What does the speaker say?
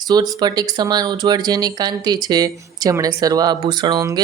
શુદ્ધ સ્ફટિક સમાન ઉજ્જવળ જેની કાંતિ છે, જેમણે સર્વ આભૂષણો અંગે.